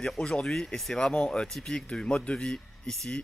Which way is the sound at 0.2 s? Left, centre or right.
Centre.